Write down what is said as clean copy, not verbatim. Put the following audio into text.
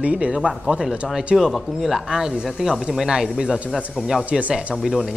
Lý để các bạn có thể lựa chọn hay chưa, và cũng như là ai thì sẽ thích hợp với chiếc máy này thì bây giờ chúng ta sẽ cùng nhau chia sẻ trong video này nhé.